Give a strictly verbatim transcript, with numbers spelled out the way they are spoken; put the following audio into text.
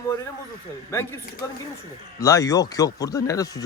Moralim bozuldu tabii. Ben gidip sucuk alayım geleyim şurada. La yok yok, burada neresi sucuk?